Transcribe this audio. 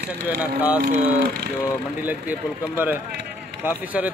जो है ना खास जो मंडी लगती है पुलकम्बर है, काफ़ी सारे।